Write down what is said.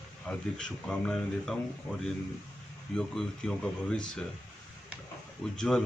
हार्दिक शुभकामनाएं देता हूं और इन युवक युवतियों का भविष्य उज्जवल।